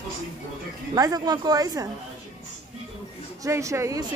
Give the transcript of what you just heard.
Mais alguma coisa? Gente, é isso.